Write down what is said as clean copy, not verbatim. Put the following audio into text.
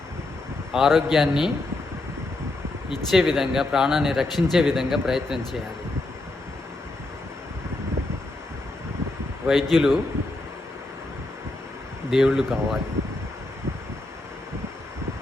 ఆరోగ్యాన్ని ఇచ్చే విధంగా, ప్రాణాన్ని రక్షించే విధంగా ప్రయత్నం చేయాలి. వైద్యులు దేవుళ్ళు కావాలి.